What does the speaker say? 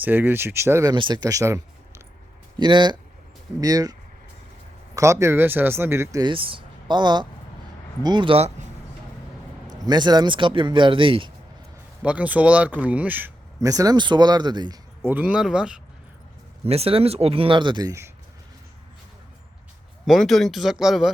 Sevgili çiftçiler ve meslektaşlarım. Yine bir kapya biber serasında birlikteyiz. Ama burada meselemiz kapya biber değil. Bakın sobalar kurulmuş. Meselemiz sobalar da değil. Odunlar var. Meselemiz odunlar da değil. Monitoring tuzakları var.